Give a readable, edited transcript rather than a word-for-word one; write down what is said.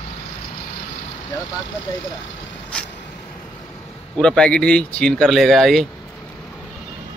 पूरा पैकेट ही छीन कर ले गया ये।